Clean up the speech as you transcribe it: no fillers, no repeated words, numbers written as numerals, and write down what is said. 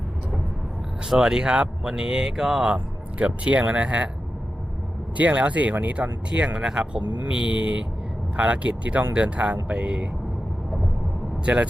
สวัสดีครับ วันนี้ก็เกือบเที่ยงแล้วนะฮะ เที่ยงแล้วสิ วันนี้ตอนเที่ยงแล้วนะครับ ผมมีภารกิจที่ต้องเดินทางไป เจร